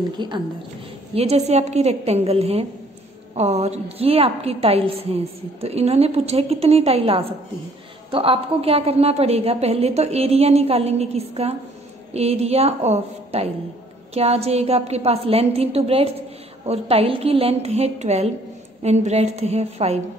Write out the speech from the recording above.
के अंदर। ये जैसे आपकी रेक्टेंगल है और ये आपकी टाइल्स हैं ऐसी, तो इन्होंने पूछा है कितनी टाइल आ सकती है। तो आपको क्या करना पड़ेगा, पहले तो एरिया निकालेंगे किसका, area of tile क्या आ जाएगा आपके पास, length into breadth, और टाइल की लेंथ है 12 एंड ब्रेड्थ है 5।